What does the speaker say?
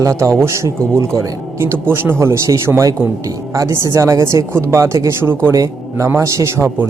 আল্লাহ তা অবশ্যই কবুল করেন। কিন্তু প্রশ্ন হলো, সেই সময় কোনটি? হাদিসে জানা গেছে, খুতবা থেকে শুরু করে নামাজ শেষ হওয়া।